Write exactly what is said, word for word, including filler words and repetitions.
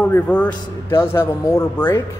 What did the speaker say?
Reverse, it does have a motor brake.